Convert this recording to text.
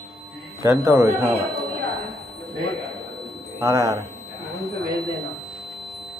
ꯀꯩꯝ ꯇꯧꯔꯣꯏ, ꯈꯪꯉꯕ? ꯌꯥꯔꯦ, ꯌꯥꯔꯦ꯫ ꯃꯒꯨꯟꯁꯨ ꯚꯦꯖ।